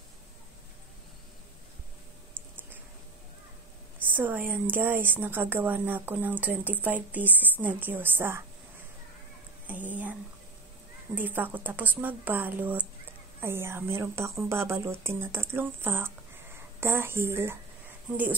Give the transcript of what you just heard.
So, ayan guys, nakagawa na ako ng 25 pieces na gyoza. Ayan. Hindi pa ako tapos magbalot. Ayan, meron pa akong babalutin na tatlong pack dahil hindi